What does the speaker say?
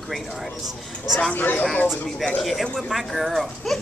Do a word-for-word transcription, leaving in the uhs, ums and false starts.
Great artists. So I'm really honored to be back here and with my girl.